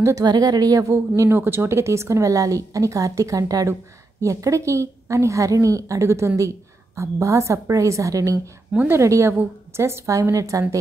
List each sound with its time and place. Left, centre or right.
0.2 s a woman's voice: right
8.7 s speech: right
9.0 s a woman's voice: right